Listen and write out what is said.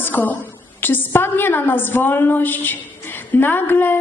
Czy spadnie na nas wolność? Nagle.